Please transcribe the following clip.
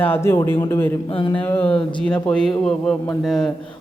ആദ്യം ഓടിയും കൊണ്ട് വരും. അങ്ങനെ ജീന പോയി പിന്നെ.